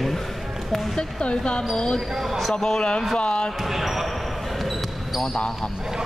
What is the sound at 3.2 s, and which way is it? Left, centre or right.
Speech, left.